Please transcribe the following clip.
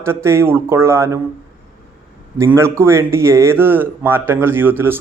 മാറ്റത്തെയും ഉൾക്കൊള്ളാനും നിങ്ങൾക്ക് വേണ്ടി ഏത് മാറ്റങ്ങൾ ജീവിതത്തിൽ.